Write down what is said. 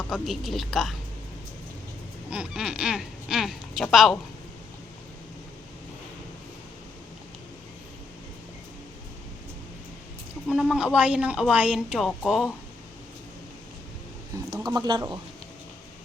Kagigil ka. Chapaw. Huwag mo namang awayin ng awayin, Choco. Doon ka maglaro, oh.